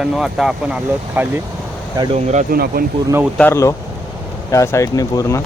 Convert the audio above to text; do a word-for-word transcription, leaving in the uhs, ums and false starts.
मित्रांनो, आता आपण आलो खाली. त्या डोंगरातून आपण पूर्ण उतारलो त्या साईडने पूर्ण.